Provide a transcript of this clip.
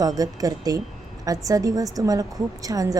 स्वागत करते. आजचा दिवस तुम्हाला खूप छान.